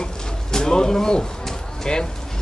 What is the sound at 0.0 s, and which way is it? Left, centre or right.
Bird, centre.